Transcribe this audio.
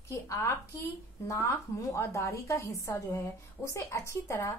कि आपकी नाक, मुंह और दाढ़ी का हिस्सा जो है उसे अच्छी तरह।